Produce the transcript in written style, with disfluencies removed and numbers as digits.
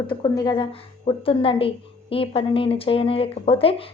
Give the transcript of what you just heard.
గుర్తుకుంది కదా? గుర్తుందండి. ఈ పని నేను చేయలేకపోతే.